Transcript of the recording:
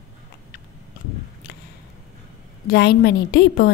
Join பண்ணிவிட்டு இப்போ.